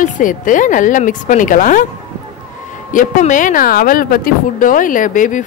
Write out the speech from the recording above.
சேர்த்து நல்லா மிக்ஸ் பண்ணிக்கலாம். எப்போவுமே நான் அவல் பற்றி ஃபுட்டோ இல்லை பேபி.